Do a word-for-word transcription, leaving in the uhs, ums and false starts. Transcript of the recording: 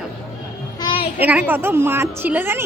হ্যাঁ। এখানে কত মাছ ছিল জানিস?